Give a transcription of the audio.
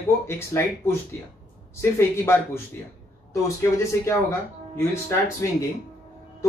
को एक slight push दिया, सिर्फ एक ही बार पुश दिया, तो उसके वजह से क्या होगा, you will start swinging. तो।